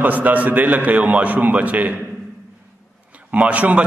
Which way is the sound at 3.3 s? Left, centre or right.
Right.